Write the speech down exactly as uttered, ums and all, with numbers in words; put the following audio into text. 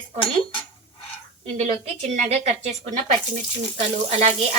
వేసుకొని ఇందులోకి చిన్నగా కట్ చేసుకున్న పచ్చిమిర్చి ముక్కలు, అలాగే.